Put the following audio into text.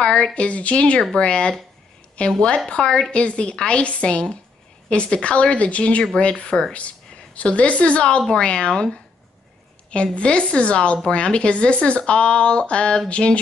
Part is gingerbread and what part is the icing is to color the gingerbread first. So this is all brown and this is all brown because this is all of